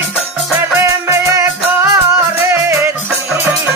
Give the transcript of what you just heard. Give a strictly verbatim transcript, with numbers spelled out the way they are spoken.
ছেলে মেয়ে ঘরের।